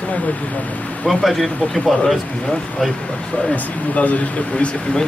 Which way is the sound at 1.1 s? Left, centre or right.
Centre.